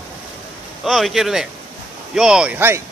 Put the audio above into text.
うん、いけるね。よーい、はい。